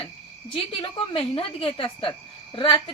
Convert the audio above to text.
जी ती लोक मेहनत घेत असतात रात्री.